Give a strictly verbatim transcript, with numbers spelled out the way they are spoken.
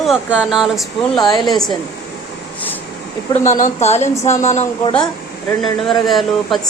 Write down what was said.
ఒక నాలుగు స్పూన్లు ఆయిల్ వేసాను. ఇప్పుడు మనం తాలింపు సామానం కూడా రెండు ఎండుమిరగాయలు, పచ్చి.